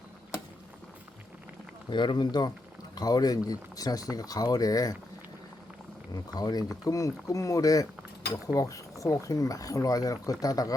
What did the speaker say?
여러분도 가을에 이제 지났으니까 가을에 이제 끝물에 호박순이 막 올라가잖아. 그거 따다가.